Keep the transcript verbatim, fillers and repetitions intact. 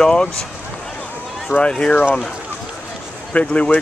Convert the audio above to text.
Dogs. It's right here on Piggly Wiggly.